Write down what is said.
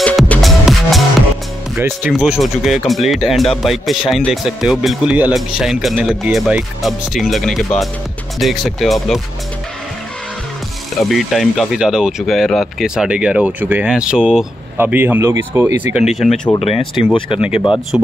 Guys steam wash हो चुके हैं कंप्लीट एंड आप बाइक पे शाइन देख सकते हो, बिल्कुल ही अलग शाइन करने लग गई है बाइक अब स्टीम लगने के बाद, देख सकते हो आप लोग। अभी टाइम काफ़ी ज़्यादा हो चुका है, रात के 11:30 हो चुके हैं। सो अभी हम लोग इसको इसी कंडीशन में छोड़ रहे हैं स्टीम वॉश करने के बाद। सुबह।